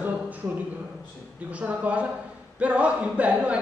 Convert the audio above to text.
Scusa, dico solo una cosa, però il bello è